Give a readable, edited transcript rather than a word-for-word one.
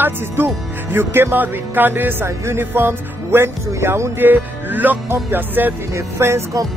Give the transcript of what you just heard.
Artists do. You came out with candles and uniforms, went to Yaoundé, locked up yourself in a fence compound.